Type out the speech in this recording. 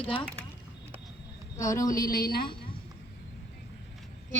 గౌరవనీయులైన.